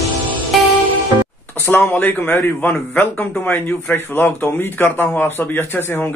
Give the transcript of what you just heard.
अस्सलाम वालेकुम everyone, welcome to my new fresh vlog। तो उम्मीद करता हूँ आप सभी अच्छे से होंगे।